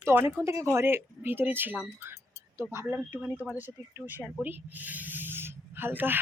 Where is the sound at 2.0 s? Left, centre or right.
Right.